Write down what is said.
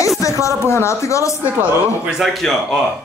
Se declara pro Renato igual ela se declarou. Ó, vou coisar aqui, ó, ó.